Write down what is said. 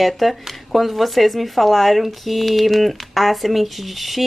Quando vocês me falaram que a semente de chia.